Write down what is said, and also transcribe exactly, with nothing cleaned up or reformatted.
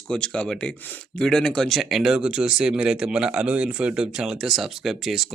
చేసుకోవచ్చు. కాబట్టి వీడియోని కొంచెం ఎండ్ వరకు చూసి మీరైతే మన అను info YouTube channel అయితే సబ్స్క్రైబ్ చేసుకోండి.